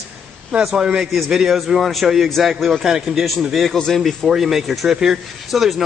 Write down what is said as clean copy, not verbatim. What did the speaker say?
That's why we make these videos. We want to show you exactly what kind of condition the vehicle's in before you make your trip here, so there's no